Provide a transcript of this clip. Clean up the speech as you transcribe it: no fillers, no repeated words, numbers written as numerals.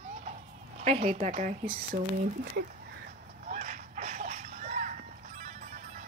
I hate that guy. He's so mean.